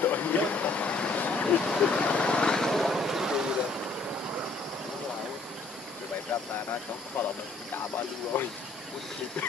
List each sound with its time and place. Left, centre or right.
0.0 s a sound: left
1.6 s vehicle: left
2.8 s vehicle: centre
6.3 s vehicle: left
7.2 s speech: left
8.3 s speech: left